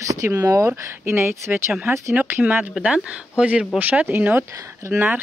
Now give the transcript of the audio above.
Пӯсти мор, инаи цветчам ҳаст. Ино қимат буданд, ҳозир бошад, ино нарх.